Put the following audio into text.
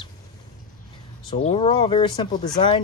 So overall, very simple design.